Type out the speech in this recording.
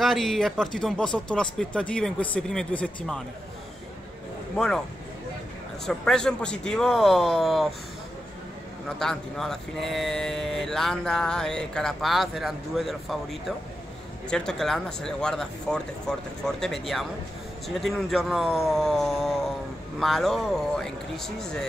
Magari è partito un po' sotto l'aspettativa in queste prime 2 settimane. Bueno, sorpreso in positivo, no tanti, no? Alla fine Landa e Carapaz erano due dello favorito. Certo che Landa se le guarda forte, forte, forte, vediamo. Se no tiene un giorno malo, in crisi,